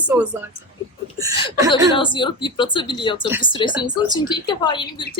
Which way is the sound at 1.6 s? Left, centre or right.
Centre.